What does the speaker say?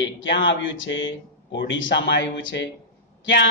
એ ક્યાં આવ્યું છે? ઓડિશામાં આવ્યું છે. ક્યાં?